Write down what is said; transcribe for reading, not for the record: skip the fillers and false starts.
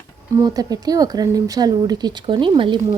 మూత పెట్టి ఒక 2 నిమిషాలు ఉడికించుకొని మళ్ళీ మూత.